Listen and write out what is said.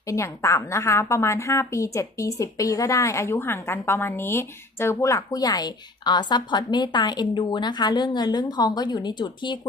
เป็นอย่างต่ำนะคะ ประมาณ 5 ปี 7 ปี 10 ปีก็ได้อายุห่างกันประมาณนี้ เจอผู้หลักผู้ใหญ่ support เมตตาเอ็นดูนะคะ เรื่องเงินเรื่องทองก็อยู่ในจุดที่คุณ